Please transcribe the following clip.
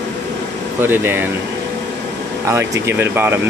Put it in. I like to give it about a